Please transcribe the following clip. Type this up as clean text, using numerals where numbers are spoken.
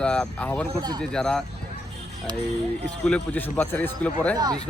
আহ্বান করছি যে যারা এই স্কুলে, যেসব বাচ্চারা স্কুলে পড়ে, বিশেষ।